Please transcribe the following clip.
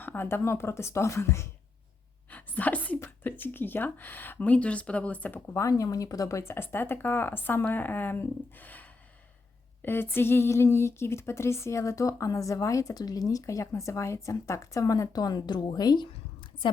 Давно протестований засіб, то тільки я. Мені дуже сподобалося це пакування, мені подобається естетика саме цієї лінійки від Patricia Ledo, а називається тут лінійка, як називається? Так, це в мене тон другий. Це